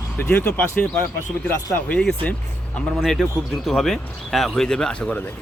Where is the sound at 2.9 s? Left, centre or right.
Centre.